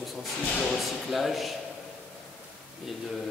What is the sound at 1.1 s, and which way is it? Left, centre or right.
Speech, centre.